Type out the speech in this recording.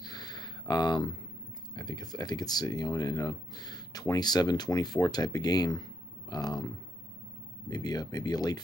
I think it's, you know, in a 27-24 type of game. Maybe a late